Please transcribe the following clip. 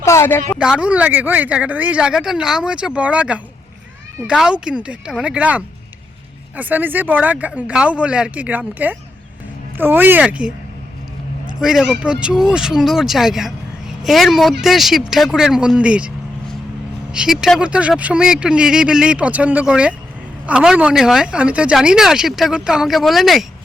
দেখো দারুণ লাগে গো এই জায়গাটা। এই জায়গাটার নাম হয়েছে বড়াগাঁও। গাঁও কিন্তু একটা মানে গ্রাম, আসামিজে বড়া গাঁও বলে আর কি গ্রামকে। তো ওই আর কি, ওই দেখো প্রচুর সুন্দর জায়গা, এর মধ্যে শিব ঠাকুরের মন্দির। শিব ঠাকুর তো সবসময় একটু নিরিবিলি পছন্দ করে আমার মনে হয়, আমি তো জানি না, শিব ঠাকুর তো আমাকে বলে নেই।